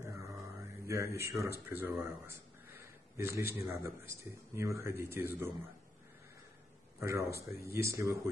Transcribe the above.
Я еще раз призываю вас, без лишней надобности, не выходите из дома. Пожалуйста, если вы